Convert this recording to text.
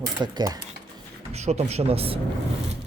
От таке. Що там ще у нас?